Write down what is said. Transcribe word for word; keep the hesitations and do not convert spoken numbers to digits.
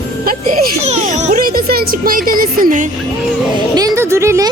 Hadi. Burayı da sen çıkmayı denesene. Benim de dur hele.